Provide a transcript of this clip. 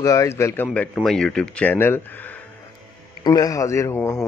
Guys, welcome back to my YouTube channel. मैं हाजिर हुआ हूँ।